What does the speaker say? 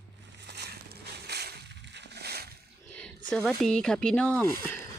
สวัสดีค่ะพี่น้อง